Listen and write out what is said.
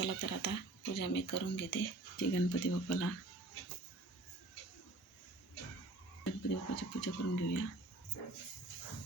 चला तर आता पूजा मी करून घेते. ती गणपती बाप्पाला, गणपती बाप्पाची पूजा करून घेऊया.